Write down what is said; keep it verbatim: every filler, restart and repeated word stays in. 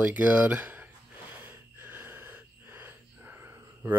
Good.